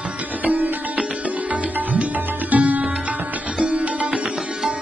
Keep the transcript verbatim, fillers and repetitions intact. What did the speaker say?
(no speech)